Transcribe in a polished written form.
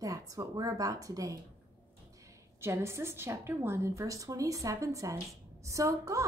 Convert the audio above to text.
That's what we're about today. Genesis chapter 1 and verse 27 says, So God